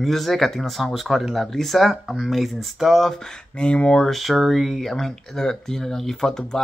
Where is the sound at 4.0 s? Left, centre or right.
Centre.